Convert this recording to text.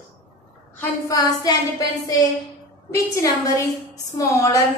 Hanfa, stand up and say, which number is smaller?